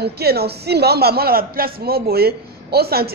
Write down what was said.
Moke na osimba omba mwana baplace mo boye osanti.